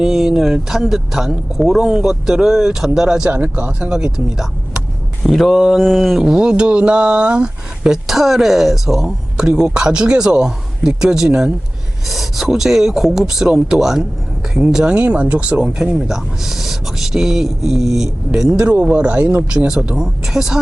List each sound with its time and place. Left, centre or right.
0.0 s speech: centre
3.2 s speech: right; by 4.4 s centre
5.3 s a sound: centre
6.2 s speech: centre
8.0 s speech: centre
12.0 s speech: centre
14.9 s speech: right
16.0 s speech: centre
18.6 s speech: right; by 20.6 s centre